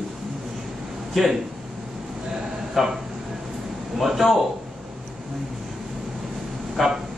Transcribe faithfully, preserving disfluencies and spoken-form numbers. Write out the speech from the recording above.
เช่น กับ หมอโจ้ กับ